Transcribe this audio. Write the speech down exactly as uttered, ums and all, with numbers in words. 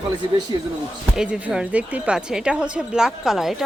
বেশি, এর জন্য। এই যে ভিউয়ার্স, দেখতেই পাচ্ছেন, এটা হচ্ছে ব্ল্যাক কালার, এটা।